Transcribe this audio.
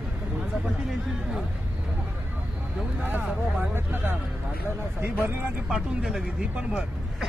कशी नेशील तू? घेऊन जा ना. सर्व भांडत ना का? ही भरली ना की पाठवून दे लगेच, ही पण भर.